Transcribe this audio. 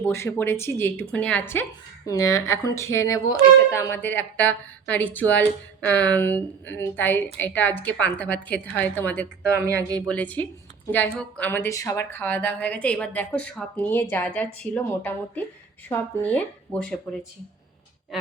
বসে পড়েছি, যেটুকুনি আছে এখন খেয়ে নেব। এটা তো আমাদের একটা রিচুয়াল, তাই এটা আজকে পান্তা ভাত খেতে হয়, তোমাদেরকে তো আমি আগেই বলেছি। যাই হোক, আমাদের সবার খাওয়া দাওয়া হয়ে গেছে। এবার দেখো সব নিয়ে যা যা ছিল মোটামুটি সব নিয়ে বসে পড়েছি।